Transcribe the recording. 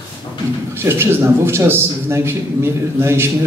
Chociaż przyznam, wówczas w najśmielszych